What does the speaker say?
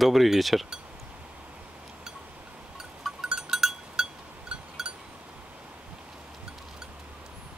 Добрый вечер.